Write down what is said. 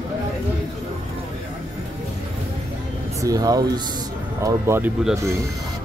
Let's see how is our body Buddha doing.